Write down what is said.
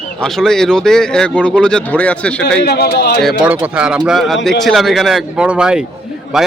আসলে এই রোদে গরুগুলো যে ধরে আছে সেটাই বড় কথা। আর আমরা দেখছিলাম এখানে এক বড় ভাই। ভাই।